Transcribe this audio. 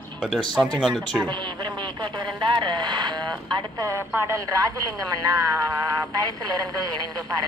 But there's something on the 2. பாடலை விரும்பி கேட்டிருந்தார். அடுத்த பாடல் ராஜலிங்கம் அண்ணா பாரிஸிலிருந்து இணைந்து பாடல்.